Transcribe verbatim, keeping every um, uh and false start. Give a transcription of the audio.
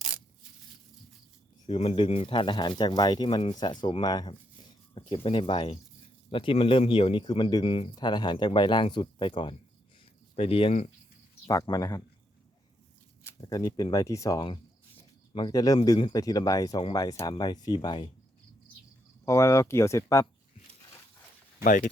คือมันดึงธาตุอาหารจากใบที่มันสะสมมาครับมาเก็บไว้ในใบ แล้วที่มันเริ่มเหี่ยวนี่คือมันดึงธาตุอาหารจากใบล่างสุดไปก่อน ไปเลี้ยงฝักมันนะครับ แล้วก็นี่เป็นใบที่สอง มันก็จะเริ่มดึงขึ้นไปทีละใบสองใบสามใบสี่ใบ พอเราเกี่ยวเสร็จปั๊บ ใบก็